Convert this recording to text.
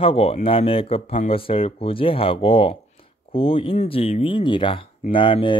남의 급한 것을 구제하고 구인지위니라. 남의